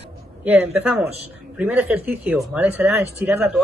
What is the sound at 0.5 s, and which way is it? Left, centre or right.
Speech, centre.